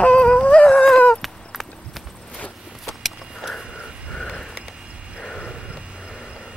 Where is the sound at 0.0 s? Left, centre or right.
Left.